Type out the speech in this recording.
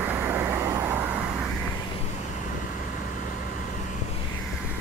(no speech)